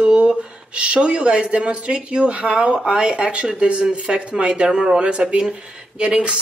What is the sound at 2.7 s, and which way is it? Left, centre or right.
Speech, right.